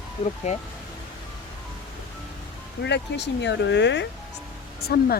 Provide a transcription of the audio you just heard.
이렇게 블랙 캐시미어를 3만.